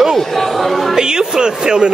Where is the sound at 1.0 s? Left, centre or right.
Right.